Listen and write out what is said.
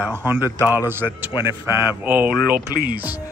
$100 at 25. Oh, Lord, please.